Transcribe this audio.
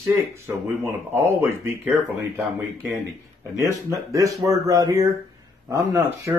Sick, so we want to always be careful anytime we eat candy. And this word right here, I'm not sure.